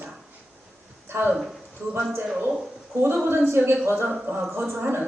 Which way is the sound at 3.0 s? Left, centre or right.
Right.